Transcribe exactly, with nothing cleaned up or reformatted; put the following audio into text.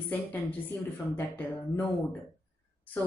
Sent and received from that uh, node. So.